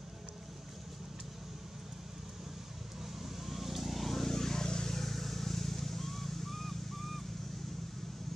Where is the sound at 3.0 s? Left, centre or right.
Centre.